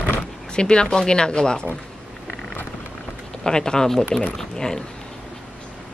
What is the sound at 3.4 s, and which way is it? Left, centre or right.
A woman's voice, centre.